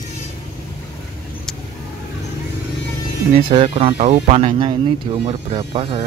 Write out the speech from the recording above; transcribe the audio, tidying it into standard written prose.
Ini saya kurang tahu panennya ini di umur berapa, saya